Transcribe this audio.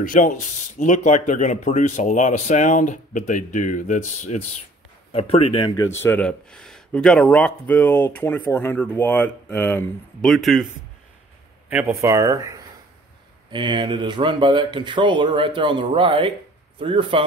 Don't look like they're going to produce a lot of sound, but they do. It's a pretty damn good setup. We've got a Rockville 2400 watt Bluetooth amplifier, and it is run by that controller right there on the right through your phone.